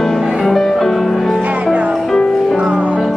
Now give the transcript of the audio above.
And.